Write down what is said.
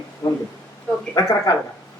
ఉంది రకరకాలుగా.